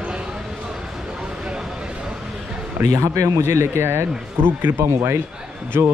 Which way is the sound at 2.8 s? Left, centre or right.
Right.